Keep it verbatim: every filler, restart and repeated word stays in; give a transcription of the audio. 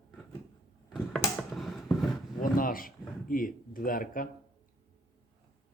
Вона ж і дверка.